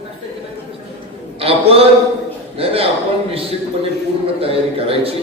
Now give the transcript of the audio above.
आपण नाही नाही, आपण निश्चितपणे पूर्ण तयारी करायची.